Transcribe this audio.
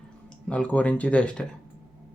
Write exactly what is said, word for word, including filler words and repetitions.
ನಾಲ್ಕೂವರೆ ಇಂಚಿದೆ ಅಷ್ಟೇ.